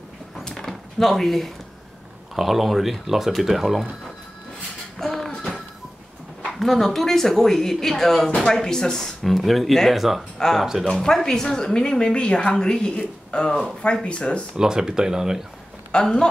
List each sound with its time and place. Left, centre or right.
0.4 s a sound: centre
2.3 s speech: centre
4.9 s a sound: centre
6.6 s speech: centre; by 14.4 s left
14.6 s speech: centre
15.9 s speech: centre